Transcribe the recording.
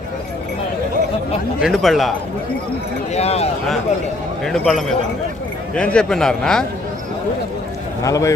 రెండు పళ్ళ? రెండు పళ్ళ మీద ఉంది. ఏం చెప్పినారనా? 40.